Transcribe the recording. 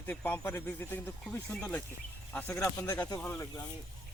পাম্পারের bridge দেখতে কিন্তু খুবই সুন্দর লাগছে। আশা করি আপনাদের কাছেও ভালো লাগবে। আমি।